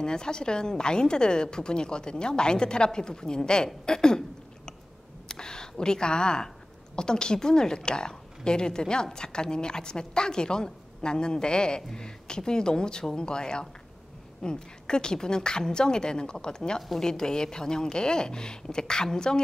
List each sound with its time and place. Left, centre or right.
0.0 s a woman's voice: centre
5.3 s a woman's voice: centre